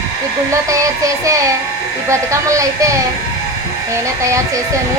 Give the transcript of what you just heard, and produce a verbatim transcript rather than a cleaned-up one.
ఈ గుళ్ళో తయారు చేసే ఈ బతుకమ్మలు అయితే నేనే తయారు చేశాను.